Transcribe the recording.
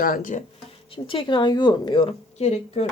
Güzelce. Şimdi tekrar yoğurmuyorum. Gerek görmüyorum.